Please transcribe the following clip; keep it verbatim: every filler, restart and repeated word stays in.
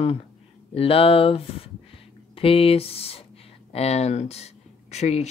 Love, peace, and treat each